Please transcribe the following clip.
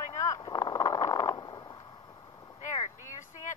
Up. There, do you see it?